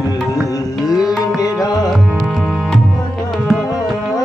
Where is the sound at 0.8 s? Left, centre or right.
Left.